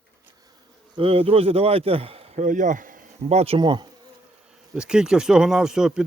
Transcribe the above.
Друзі, давайте я бачимо, скільки всього-навсього.